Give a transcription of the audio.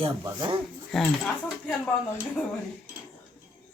बघा. हा. असंच फॅन बांधून.